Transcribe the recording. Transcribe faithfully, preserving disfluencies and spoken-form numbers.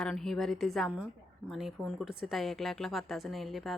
কারণ হে বাড়িতে যামু, মানে ফোন করছে তাই একলা একলা পাত্তা আছে না এলে।